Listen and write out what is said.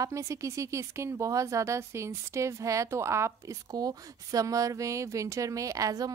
आप में से किसी की स्किन बहुत ज़्यादा सेंसिटिव है तो आप इसको समर में, विंटर में एज अ